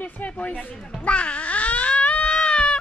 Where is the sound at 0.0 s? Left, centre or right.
Left.